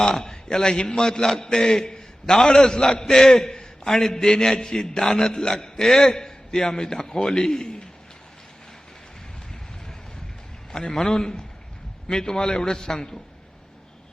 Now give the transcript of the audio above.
याला हिंमत लागते, धाडस लागते आणि देण्याची दानत लागते, ती आम्ही दाखवली. आणि म्हणून मी तुम्हाला एवढंच सांगतो.